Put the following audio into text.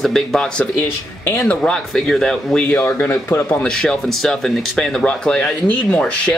The big box of Ish and the Rock figure that we are going to put up on the shelf and stuff and expand the Rock clay. I need more shelves.